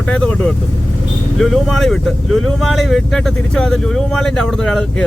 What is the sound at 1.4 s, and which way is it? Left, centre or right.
Speech, centre.